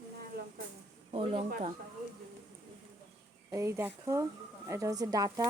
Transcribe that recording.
ও লঙ্কা। এই দেখো, এটা হচ্ছে ডাঁটা।